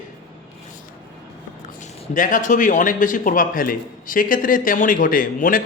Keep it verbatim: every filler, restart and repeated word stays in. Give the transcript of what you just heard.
দেখা ছবি অনেক বেশি প্রভাব ফেলে। সেক্ষেত্রে তেমনই ঘটে। মনে।